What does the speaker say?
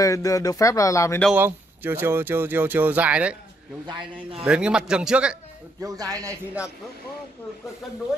Được phép là làm đến đâu không? Chiều dài đấy. Chiều dài này là đến cái mặt tầng trước ấy. Chiều dài này thì là có cân đối.